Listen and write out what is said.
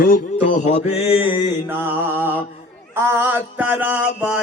সুখ তো হবে না। আর তারা।